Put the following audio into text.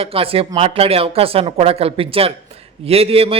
కాసేపు మాట్లాడే అవకాశాన్ని కూడా కల్పించారు. ఏది ఏమైనా.